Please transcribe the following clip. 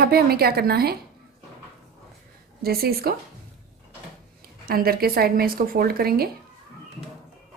यहाँ पे हमें क्या करना है, जैसे इसको अंदर के साइड में इसको फोल्ड करेंगे।